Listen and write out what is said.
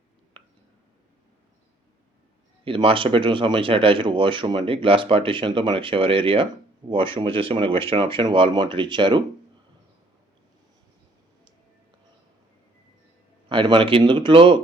ఇది master bedroom సంబంధించిన attached washroom అండి. గ్లాస్ పార్టీషన్తో మనకి shower area. Washroom వచ్చేసి మనకు western option, wall mounted ఇచ్చారు. అండ్ మనకి ఇందులో